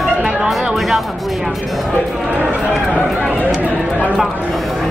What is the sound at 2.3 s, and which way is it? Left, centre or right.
Speech, right.